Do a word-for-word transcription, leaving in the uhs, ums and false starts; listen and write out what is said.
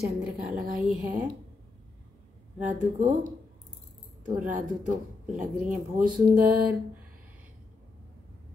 चंद्रिका लगाई है राधू को, तो राधू तो लग रही है बहुत सुंदर।